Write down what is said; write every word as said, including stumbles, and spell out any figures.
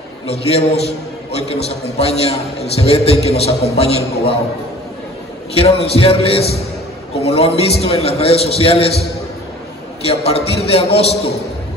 Los Llevos, hoy que nos acompaña el Cebete y que nos acompaña el Cobao. Quiero anunciarles, como lo han visto en las redes sociales, que a partir de agosto